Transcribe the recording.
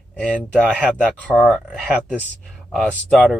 And have that car, have this starter.